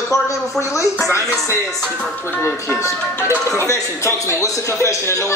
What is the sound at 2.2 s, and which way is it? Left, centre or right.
A woman's voice, left.